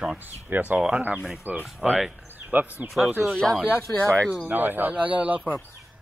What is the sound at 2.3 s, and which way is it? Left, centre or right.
Speech, right.